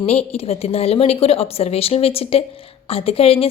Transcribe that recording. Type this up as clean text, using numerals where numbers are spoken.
പിന്നെ 24 മണിക്കൂർ ഒബ്സർവേഷനിൽ വെച്ചിട്ട് അത് കഴിഞ്ഞ്.